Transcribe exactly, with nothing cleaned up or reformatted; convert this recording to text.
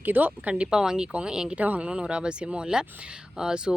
இதோ கண்டிப்பாக வாங்கிக்கோங்க. என்கிட்ட வாங்கணும்னு ஒரு அவசியமும் இல்லை. ஸோ.